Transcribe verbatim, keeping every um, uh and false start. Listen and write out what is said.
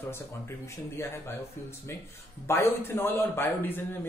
थोड़ा सा कंट्रीब्यूशन दिया है बायोफ्यूल्स में। बायो इथेनॉल और बायोडीजल में।